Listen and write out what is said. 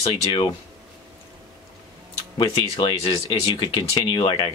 Do with these glazes is you could continue like I